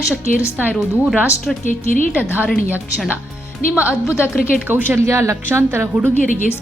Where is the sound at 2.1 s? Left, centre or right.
Right.